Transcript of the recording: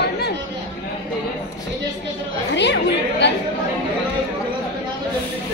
अरे यार।